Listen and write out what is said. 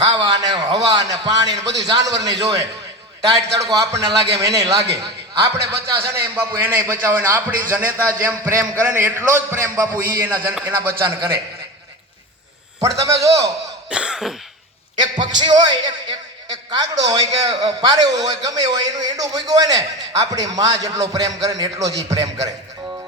ખાવા અને હવા અને પાણી ને બધું જાનવરને જોવે. ટાઈટ તડકો આપણને લાગે એમ એને લાગે. આપણે બચ્ચા છે ને એમ બાપુ એને બચાવે ને આપણી જનેતા જેમ પ્રેમ કરે ને એટલો જ પ્રેમ બાપુ ઈ એના બચ્ચાને કરે. પણ તમે જો, એક પક્ષી હોય, એક કાગડો હોય કે પારેવો હોય, ગમે હોય, એનું ઈંડું મૂક્યું હોય ને, આપણી માં જેટલો પ્રેમ કરે ને એટલો જ ઈ પ્રેમ કરે.